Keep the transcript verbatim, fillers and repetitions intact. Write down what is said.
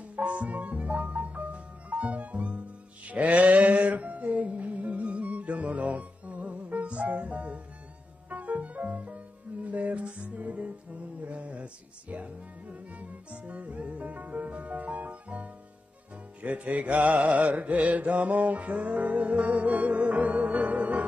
Cher pays de mon enfance, bercé de tendre insouciance, je t'ai gardé dans mon cœur.